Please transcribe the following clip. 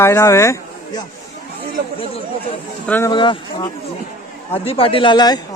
काय नाव आहे मित्रांनो? बघा, आधी पाटील आलाय.